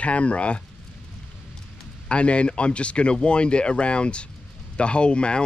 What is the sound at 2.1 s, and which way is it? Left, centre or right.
Speech, left.